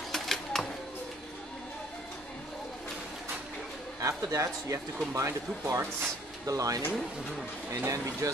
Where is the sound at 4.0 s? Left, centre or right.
Right.